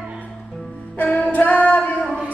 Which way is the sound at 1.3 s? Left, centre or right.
Left.